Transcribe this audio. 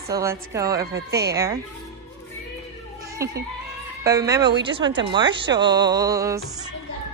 So let's go over there. But remember, we just went to Marshall's.